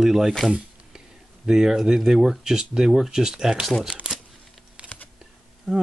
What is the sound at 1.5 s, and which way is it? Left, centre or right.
Speech, centre.